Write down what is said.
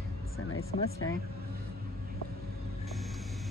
It's a nice Mustang.